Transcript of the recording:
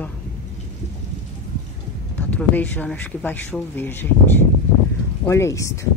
Tá trovejando, acho que vai chover, gente. Olha isto.